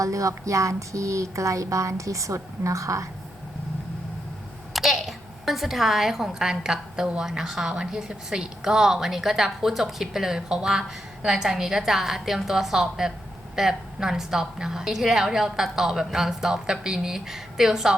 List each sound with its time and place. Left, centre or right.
0.0 s speech: right
4.7 s a child's voice: centre